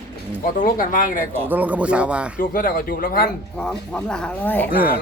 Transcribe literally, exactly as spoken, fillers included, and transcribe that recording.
ก็ตกลงกันว่างไงก่อน ตกลงกับผู้สาวว่า จูบเท่าไหร่ก็จูบละพัน หอมหอมละห้าร้อย เออ